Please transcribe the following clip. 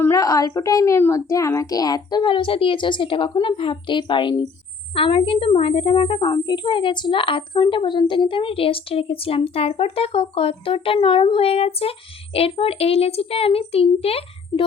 তোমরা অল্প টাইমের মধ্যে আমাকে এত ভালোবাসা দিয়েছো, সেটা কখনো ভাবতেই পারিনি। আমার কিন্তু ময়দাটা মাখা কমপ্লিট হয়ে গেছিলো। আধ ঘন্টা পর্যন্ত কিন্তু আমি রেস্ট রেখেছিলাম। তারপর দেখো কতটা নরম হয়ে গেছে। এরপর এই লেচিটা আমি তিনটে ডো.